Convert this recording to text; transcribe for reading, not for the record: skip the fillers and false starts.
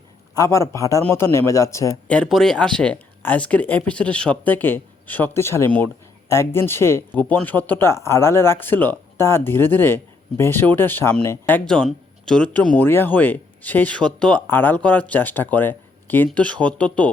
আবার ভাটার মতো নেমে যাচ্ছে। এরপরেই আসে আজকের এপিসোডের সবথেকে শক্তিশালী মোড়। একদিন সে গোপন সত্যটা আড়ালে রাখছিল, তা ধীরে ধীরে ভেসে ওঠে সামনে। একজন চরিত্র মরিয়া হয়ে সেই সত্য আড়াল করার চেষ্টা করে, কিন্তু সত্য তো।